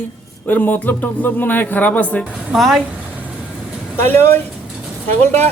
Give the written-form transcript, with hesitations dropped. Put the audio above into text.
ওর মতলব টতলব মনে হয় খারাপ আছে। ভাই, তাহলে ওই ছাগলটা।